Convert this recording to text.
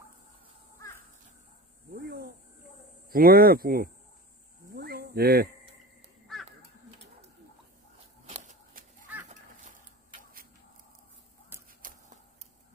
뭐요? 붕어예요, 붕어. 뭐요? 예.